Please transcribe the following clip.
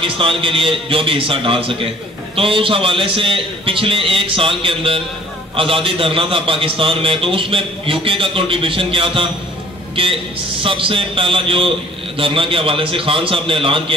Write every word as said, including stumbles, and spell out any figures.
पाकिस्तान के लिए जो भी हिस्सा डाल सके। तो उस हवाले से पिछले एक साल के अंदर आज़ादी धरना था पाकिस्तान में, तो उसमें यूके का कंट्रीब्यूशन क्या था कि सबसे पहला जो धरना के हवाले से खान साहब ने ऐलान किया।